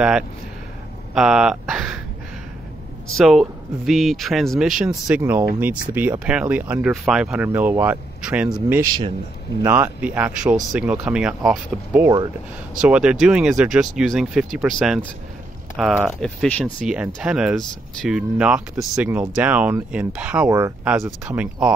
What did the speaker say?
That so the transmission signal needs to be apparently under 500 milliwatt transmission, not the actual signal coming out off the board. So what they're doing is they're just using 50% efficiency antennas to knock the signal down in power as it's coming off.